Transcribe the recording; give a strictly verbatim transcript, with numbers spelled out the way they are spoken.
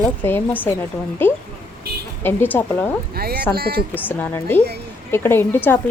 Famous అయినటువంటి ఎండు చేపల సంత చూపిస్తున్నానండి. ఇక్కడ ఎండు చేపలు.